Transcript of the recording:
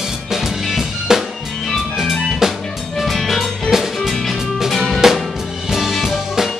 (no speech)